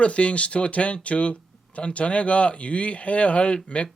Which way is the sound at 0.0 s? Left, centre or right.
Left.